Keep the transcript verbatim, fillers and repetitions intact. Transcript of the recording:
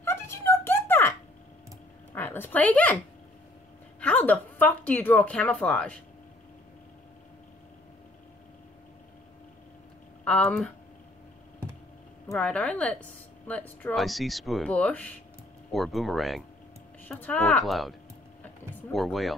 How did you not get that? Alright, let's play again. How the fuck do you draw camouflage? Um, righto, let's, let's draw I see spoon. Bush. Or boomerang. Shut up. Or cloud. Or whale.